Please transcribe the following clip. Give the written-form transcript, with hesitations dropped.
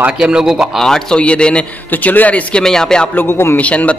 बाकी हम लोगों को 800 ये देने। तो चलो यार इसके मैं यहाँ पे आप लोगों को मिशन बता।